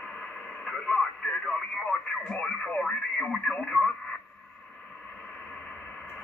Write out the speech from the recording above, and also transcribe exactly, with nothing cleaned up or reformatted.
Denmark Delta Lima two Alpha Radio Delta.